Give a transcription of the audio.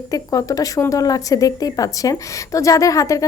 দেখতে কতটা সুন্দর লাগছে দেখতেই পাচ্ছেন। তো যাদের হাতের কাছে